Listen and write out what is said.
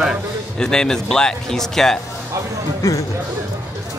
His name is Black. He's cat.